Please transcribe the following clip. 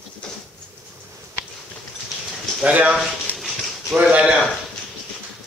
Lie down. Go ahead, lie down.